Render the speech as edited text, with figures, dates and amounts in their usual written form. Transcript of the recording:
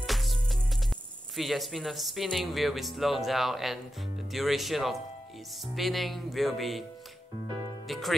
Fidget spinner spinning will be slowed down and the duration of its spinning will be decreased.